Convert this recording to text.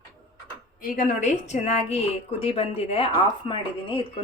ಈಗ ನೋಡಿ, ಚೆನ್ನಾಗಿ ಕುದಿ ಬಂದಿದೆ. ಆಫ್ ಮಾಡಿದ್ದೀನಿ. ಇದಕ್ಕೊಂದು.